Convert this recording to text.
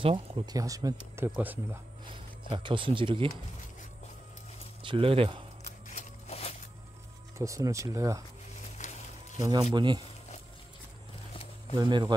그렇게 하시면 될 것 같습니다. 자, 겨순 지르기 질러야 돼요. 겨순을 질러야 영양분이 열매로.